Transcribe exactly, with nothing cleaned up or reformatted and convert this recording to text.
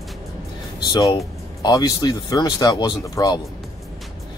So obviously the thermostat wasn't the problem.